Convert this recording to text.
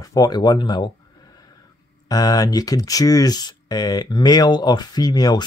41mm, and you can choose male or female